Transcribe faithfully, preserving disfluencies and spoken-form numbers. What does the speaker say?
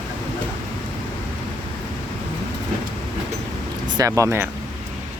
แซ่บบ่แม่